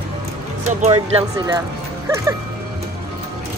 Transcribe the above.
So, bored lang sila.